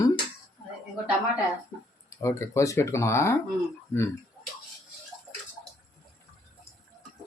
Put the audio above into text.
ఇంకో టమాటా వేస్తున్నా. ఓకే, కోసి పెట్టుకున్నావా? ఉమ్.